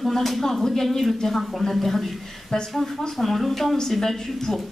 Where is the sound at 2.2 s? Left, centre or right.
Centre.